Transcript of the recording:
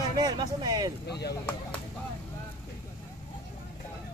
Mel, masuk, Mel.